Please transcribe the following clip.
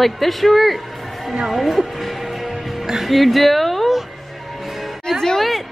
Like this short? No. You do? You do it?